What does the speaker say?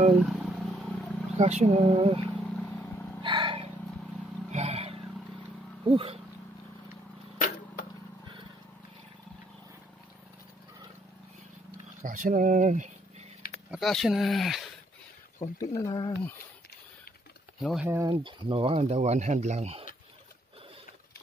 Acacia na. Acacia na. Acacia na. Konti na lang. No hand, no hand, one hand lang.